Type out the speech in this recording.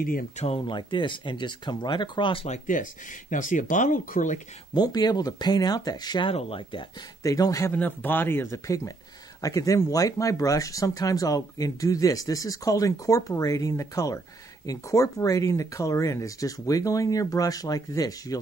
Medium tone like this and just come right across like this. Now see, a bottle acrylic won't be able to paint out that shadow like that. They don't have enough body of the pigment. I could then wipe my brush. Sometimes I'll do this. This is called incorporating the color. Incorporating the color in is just wiggling your brush like this. You'll